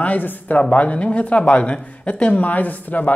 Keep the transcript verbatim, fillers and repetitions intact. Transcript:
Mais esse trabalho, não é nem um retrabalho, né? É ter mais esse trabalho.